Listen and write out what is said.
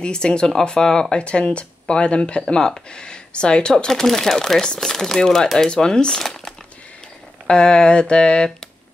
These things on offer, I tend to buy them, put them up. So top on the kettle crisps, because we all like those ones. The